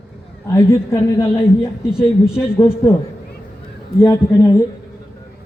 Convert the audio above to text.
आयोजित करण्यात आला. ही अतिशय विशेष गोष्ट या ठिकाणी आहे.